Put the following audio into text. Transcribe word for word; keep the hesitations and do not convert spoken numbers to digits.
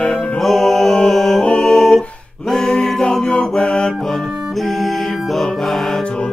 No. Lay down your weapon, leave the battle.